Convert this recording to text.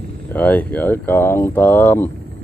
Rồi gỡ con tôm.